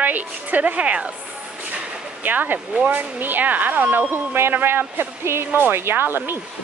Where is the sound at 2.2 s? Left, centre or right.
Right.